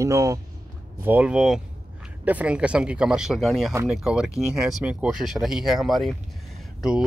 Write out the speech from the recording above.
Hino, Volvo, different किस्म की commercial गाड़ियाँ हमने कवर की हैं। इसमें कोशिश रही है हमारी टू।